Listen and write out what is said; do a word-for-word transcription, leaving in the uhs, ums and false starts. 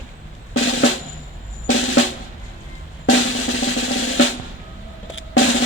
(no speech)